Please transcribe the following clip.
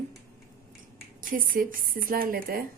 Kesip sizlerle de.